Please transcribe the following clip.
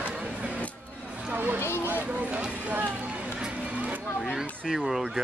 Leaving SeaWorld,